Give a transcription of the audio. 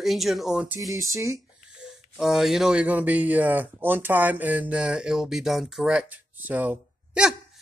Engine on TDC, you know you're going to be on time and it will be done correct. So yeah.